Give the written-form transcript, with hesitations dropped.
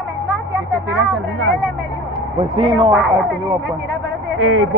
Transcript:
No siente nada, hombre, dele, me dijo. Pues sí, no, ay, pues yo, pues. Ey,